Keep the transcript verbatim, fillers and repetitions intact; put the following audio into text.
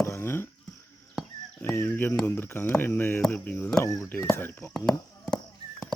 இருக்கிறாங்க. எங்கேருந்து வந்திருக்காங்க, என்ன ஏது அப்படிங்கிறத அவங்ககிட்டயே விசாரிப்போம். ம்.